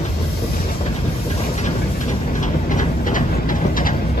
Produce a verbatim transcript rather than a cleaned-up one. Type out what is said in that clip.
(no speech)